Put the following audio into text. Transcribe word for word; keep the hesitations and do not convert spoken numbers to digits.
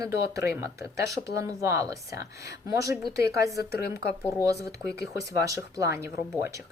Недоотримати те, що планувалося. Може бути якась затримка по розвитку якихось ваших планів робочих.